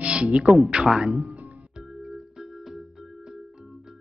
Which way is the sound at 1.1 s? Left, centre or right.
Right.